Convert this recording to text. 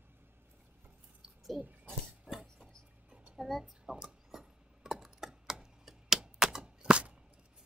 See, so let's hope.